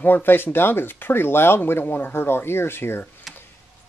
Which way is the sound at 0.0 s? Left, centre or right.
Left.